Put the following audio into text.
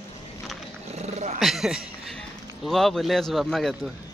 Kokobul en supermarket.